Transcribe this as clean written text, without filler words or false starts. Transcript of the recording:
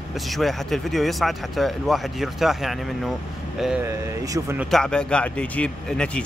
بس شوية حتى الفيديو يصعد، حتى الواحد يرتاح يعني منه، يشوف انه تعبه قاعد يجيب نتيجة.